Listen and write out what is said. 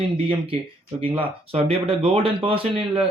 in DMK, ஓகேங்களா? So அப்படியேப்பட்ட golden person.